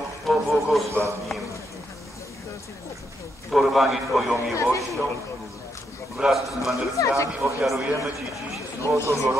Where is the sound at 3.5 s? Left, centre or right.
Centre.